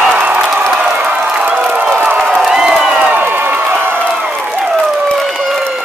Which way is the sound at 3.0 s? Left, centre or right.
Right.